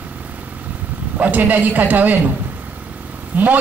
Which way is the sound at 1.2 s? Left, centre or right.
Right.